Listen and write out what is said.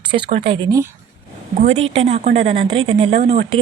ಸೇರಿಸ್ಕೊಳ್ತಾ ಇದ್ದೀನಿ. ಗೋಧಿ ಹಿಟ್ಟನ್ನು ಹಾಕೊಂಡಾದ ನಂತರ ಇದನ್ನೆಲ್ಲವನ್ನು ಒಟ್ಟಿಗೆ.